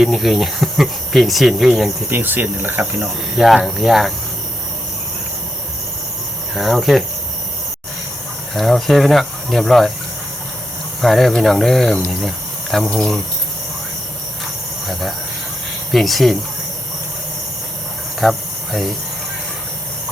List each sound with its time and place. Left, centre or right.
0.0 s speech: centre
2.0 s speech: right
3.0 s speech: centre
6.5 s speech: centre
8.5 s speech: centre
11.0 s speech: centre
15.9 s speech: centre
18.2 s cricket: centre